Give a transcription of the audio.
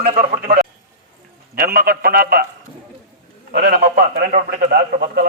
ತೋರಿಸ್ಬಿಡ್ತೀನಿ ನೋಡಿ. ಜನ್ಮ ಕೊಟ್ಟು ಪುಣ್ಯಾತ್ಮ. ಅರೇ ನಮ್ಮಪ್ಪ ಕರೆಂಟ್ ಹೊಡ್ಬಿಟ್ಟಿದ್ದ, ಡಾಕ್ಟರ್ ಬದುಕಲ್ಲ.